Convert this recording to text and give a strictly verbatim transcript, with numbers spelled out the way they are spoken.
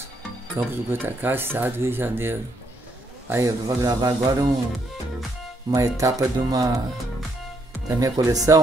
Campos do Goytacazes, estado do Rio de Janeiro. Aí eu vou gravar agora um, uma etapa de uma da minha coleção.